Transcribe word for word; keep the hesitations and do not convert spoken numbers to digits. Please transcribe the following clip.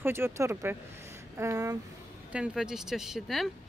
Chodzi o torbę. Ten dwadzieścia siedem.